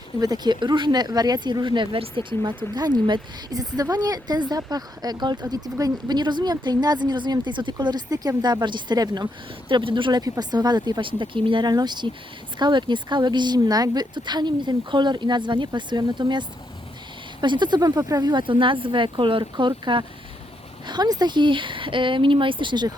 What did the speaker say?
Jakby takie różne wariacje, różne wersje klimatu Ganymede i zdecydowanie ten zapach Gold Oddity, w ogóle jakby nie rozumiem tej nazwy, nie rozumiem tej złotej kolorystyki, ja bym dała bardziej srebrną, która by dużo lepiej pasowała do tej właśnie takiej mineralności skałek, nie skałek, zimna. Jakby totalnie mnie ten kolor i nazwa nie pasują, natomiast właśnie to, co bym poprawiła, to nazwę, kolor korka. On jest taki minimalistyczny, jeżeli